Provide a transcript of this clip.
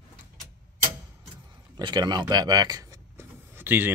Just gotta mount that back. It's easy.